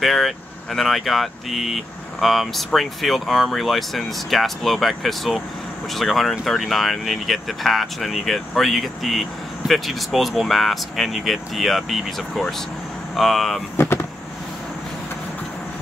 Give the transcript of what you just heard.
Barrett, and then I got the Springfield Armory licensed gas blowback pistol, which is like 139, and then you get the patch, and then you get the 50 disposable mask, and you get the BBs, of course.